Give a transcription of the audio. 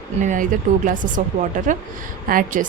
నేనైతే 2 glasses of water add చేశాను.